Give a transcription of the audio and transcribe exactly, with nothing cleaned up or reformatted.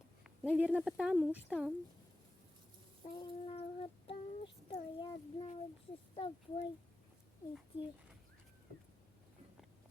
Наверное, потому что. Наверное, потому что я одна лучше с тобой идти.